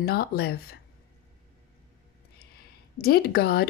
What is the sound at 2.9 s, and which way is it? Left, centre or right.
Speech, left.